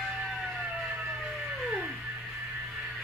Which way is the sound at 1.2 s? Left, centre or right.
Centre.